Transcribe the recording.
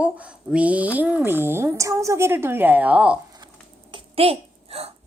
윙윙 청소기를 돌려요. 그때.